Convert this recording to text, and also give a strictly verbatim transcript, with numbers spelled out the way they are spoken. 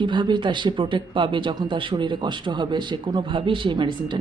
কীভাবে তার সে প্রোটেক্ট পাবে যখন তার শরীরে কষ্ট হবে, সে কোনোভাবেই সেই মেডিসিনটা।